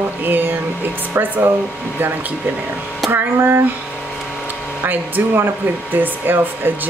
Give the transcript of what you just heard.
In Espresso, I'm gonna keep in there. Primer, I do want to put this e.l.f.